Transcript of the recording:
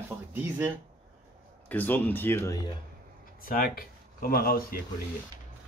Einfach diese gesunden Tiere hier. Zack, komm mal raus hier, Kollege.